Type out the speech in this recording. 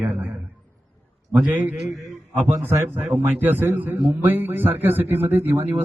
नाही. म्हणजे आपण साहेब माहिती असेल, मुंबई सारख्या सिटीमध्ये दिवाणी.